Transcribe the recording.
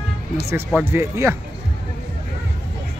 Vocês podem ver aí, ó.